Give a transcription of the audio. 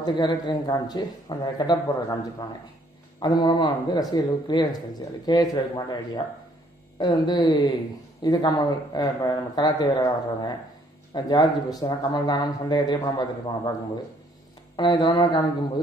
10 கேரக்டரையும் காமிச்சு அந்த கெட்டப் போடுறத காமிச்சிருப்பாங்க. அது மூலமாக வந்து ரசிகர்களுக்கு கிளியரன்ஸ் கிடைச்சி. அது KS Ravikumar idea. அது வந்து இது கமல், இப்போ நம்ம கராத்தே வீரராக வர்றவங்க ஜார்ஜ் புஷ் கமல் தானான்னு சந்தேகத்திலே படம் பார்த்துட்டு இருப்பாங்க பார்க்கும்போது. ஆனால் இதெல்லாம் காமிக்கும்போது.